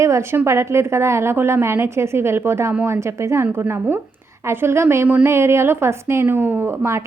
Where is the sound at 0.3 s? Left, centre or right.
Right.